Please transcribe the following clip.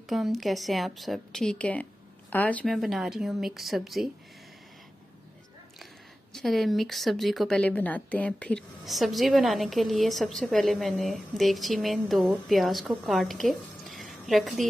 कम कैसे हैं आप सब? ठीक है। आज मैं बना रही हूँ मिक्स सब्ज़ी। चलिए मिक्स सब्ज़ी को पहले बनाते हैं। फिर सब्ज़ी बनाने के लिए सबसे पहले मैंने देगची में 2 प्याज को काट के रख दिया।